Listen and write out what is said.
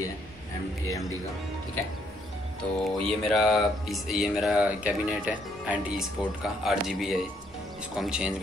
है AMD का, ठीक है। तो ये मेरा कैबिनेट है एंड ई स्पोर्ट का RGB है, इसको हम चेंज।